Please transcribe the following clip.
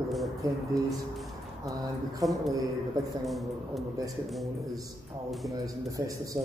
Over about 10 days, and we currently, the big thing on our desk at the moment is organising the festive.